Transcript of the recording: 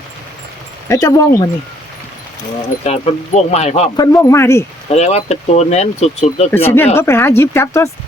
แล้วจะวงมันนี่ อาจารย์เพิ่นวงมาให้พร้อม เพิ่นวงมาดิ แสดงว่าเป็นตัวเน้นสุดๆเลย แต่สิเน้นก็ไปหาหยิบจับตัว